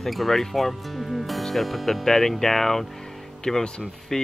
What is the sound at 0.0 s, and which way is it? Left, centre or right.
Speech, centre.